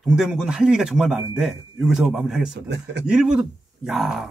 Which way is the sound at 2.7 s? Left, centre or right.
Right.